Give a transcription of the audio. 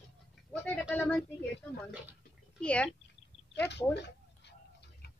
Water the calamansi here. Come on. Here. Careful.